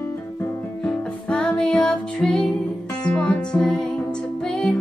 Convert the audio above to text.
A family of trees wanting to be.